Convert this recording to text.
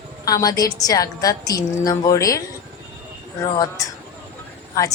আমাদের চাকদা 3 নম্বরের রথ। আজ।